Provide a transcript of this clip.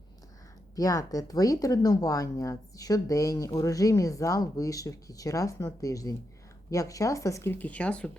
П'яте. Твої тренування щоденні, у режимі зал, вишивки чи раз на тиждень. Як часто, скільки часу?